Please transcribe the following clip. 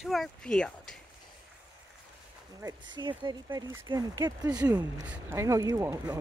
To our field. Let's see if anybody's going to get the zooms. I know you won't know.